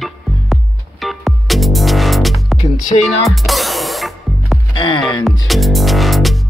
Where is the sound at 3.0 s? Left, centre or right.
Centre.